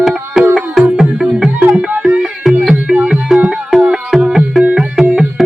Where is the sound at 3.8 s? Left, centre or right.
Centre.